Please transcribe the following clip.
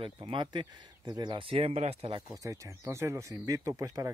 El tomate desde la siembra hasta la cosecha. Entonces los invito pues para